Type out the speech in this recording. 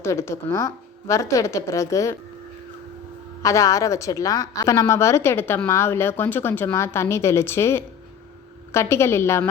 எடுத்துக்கணும். வறுத்து எடுத்த பிறகு அதை ஆற வச்சிடலாம். இப்போ நம்ம வறுத்து எடுத்த மாவில் கொஞ்சம் கொஞ்சமாக தண்ணி தெளித்து கட்டிகள் இல்லாமல்.